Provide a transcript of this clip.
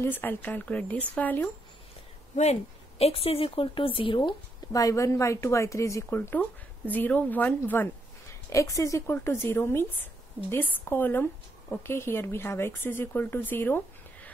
I'll calculate this value. When x is equal to 0, y1, y2, y3 is equal to 0, 1, 1. X is equal to 0 means this column, okay, here we have x is equal to 0.